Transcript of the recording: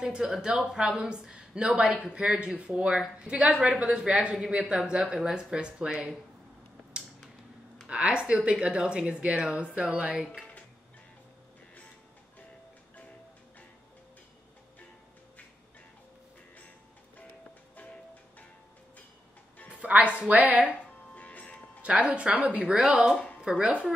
To adult problems nobody prepared you for. If you guys are ready for this reaction, give me a thumbs up and let's press play. I still think adulting is ghetto, so like, I swear, childhood trauma be real, for real, for